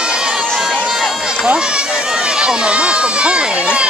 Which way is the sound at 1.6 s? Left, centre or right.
Right.